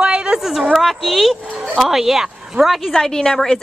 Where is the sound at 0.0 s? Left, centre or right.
Right.